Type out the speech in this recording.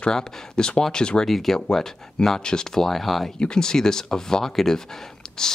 Strap. This watch is ready to get wet, not just fly high. You can see this evocative